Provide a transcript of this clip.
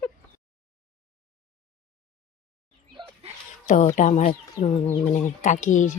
তো ওটা আমার মানে কাকির।